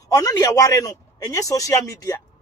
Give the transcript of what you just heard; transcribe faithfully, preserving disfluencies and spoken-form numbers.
Ɔno ne yɛware no, ɛnyɛ social media.